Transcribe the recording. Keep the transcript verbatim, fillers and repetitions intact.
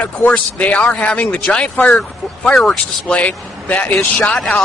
Of course, they are having the giant fire, fireworks display that is shot out.